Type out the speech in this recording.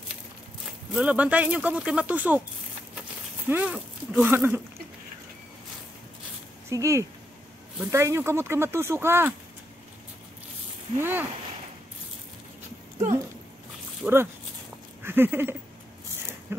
Lola, bantayan yung kamot kay matusok. Duha na. Sige. Bantayan yung kamot kay matusok ha. Ura.